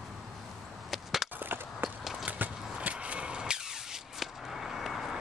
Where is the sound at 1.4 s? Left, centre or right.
Right; by 5.2 s centre.